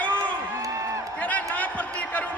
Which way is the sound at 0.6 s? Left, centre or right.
Right.